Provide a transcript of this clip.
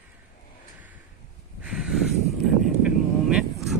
Yəni ümumi.